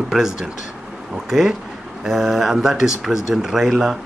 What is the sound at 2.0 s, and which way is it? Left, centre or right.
Speech, centre.